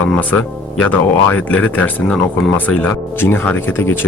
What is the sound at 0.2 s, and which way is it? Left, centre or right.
Speech, left.